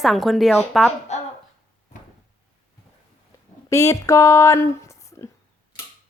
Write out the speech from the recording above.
สั่งคนเดียวปั๊บ ปิดก่อน